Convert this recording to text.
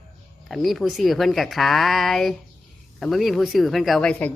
คันมีผู้ซื้อเพิ่นก็ขาย คันบ่มีผู้ซื้อเพิ่นก็เอาไว้ใส่